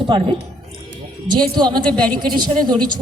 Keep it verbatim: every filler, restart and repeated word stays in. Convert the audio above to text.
পারবে, যেহেতু আমাদের ব্যারিকেডের সাথে দড়ি।